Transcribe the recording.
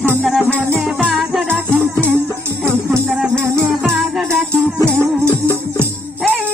সুন্দরবনে বাঘ ডাকিছে, এই সুন্দরবনে বাঘ ডাকিছে। এই।